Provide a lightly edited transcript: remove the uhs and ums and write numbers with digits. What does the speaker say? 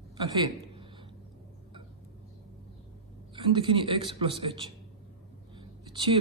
الحين عندك هني x plus h، تشيل.